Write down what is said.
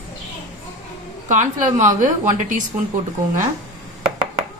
Cornflour மாவு 1.5 teaspoon போட்டுக்கோங்க.